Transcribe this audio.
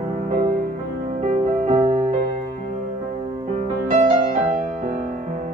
(no speech)